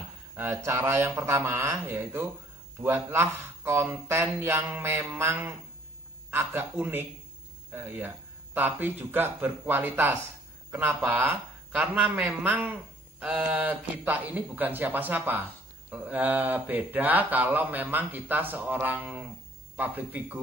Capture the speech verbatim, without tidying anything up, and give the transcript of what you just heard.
Eh, cara yang pertama yaitu buatlah konten yang memang agak unik, eh, ya, tapi juga berkualitas. Kenapa? Karena memang eh, kita ini bukan siapa-siapa. Eh, beda kalau memang kita seorang public figure.